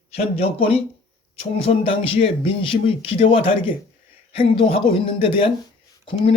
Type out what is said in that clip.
현 여권이 총선 당시의 민심의 기대와 다르게 행동하고 있는 데 대한 국민의